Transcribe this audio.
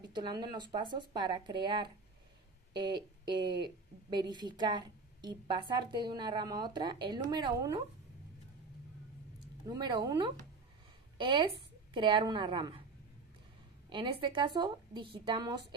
Recapitulando en los pasos para crear, verificar y pasarte de una rama a otra, el número uno es crear una rama. En este caso, digitamos.